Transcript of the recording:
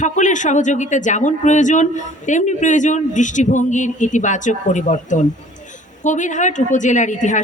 সকলের সহযোগিতা যেমন প্রয়োজন, তেমনি প্রয়োজন দৃষ্টিভঙ্গির ইতিবাচক পরিবর্তন। কবিরহাট উপজেলার ইতিহাস।